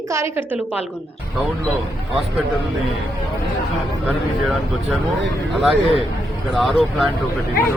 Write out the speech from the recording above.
కార్యకర్తలు పాల్గొన్నారు. టౌన్ లో హాస్పిటల్ ని తనిఖీ చేయడానికి వచ్చాము. అలాగే ఇక్కడ ఆర్ఓ ప్లాంట్ ఒకటి.